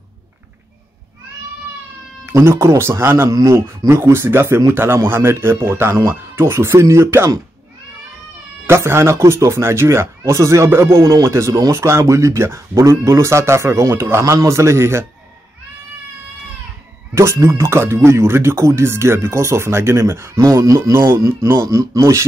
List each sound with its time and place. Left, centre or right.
2.2 s speech: right
3.3 s a man's voice: right
3.6 s speech: right
8.6 s speech: right
17.1 s speech: right